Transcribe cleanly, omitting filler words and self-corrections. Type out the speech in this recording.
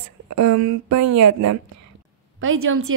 Понятно. Пойдемте.